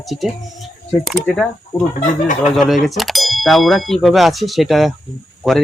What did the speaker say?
চিটে, সেই চিটেটা পুরো ভিজে ভিজে জল জল হয়ে গেছে। তা ওরা কীভাবে আছে সেটা ঘরে।